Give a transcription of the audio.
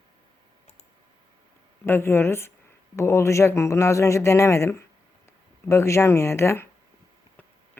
Bakıyoruz. Bu olacak mı? Bunu az önce denemedim. Bakacağım yine de.